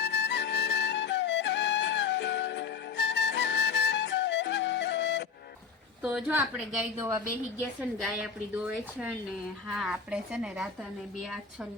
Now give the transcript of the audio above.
તો જો આપણે ગાય દોવા બેસી ગયા છે ને, ગાય આપણી દોવે છે ને. હા, આપણે છે ને રાધાને બે આછલ.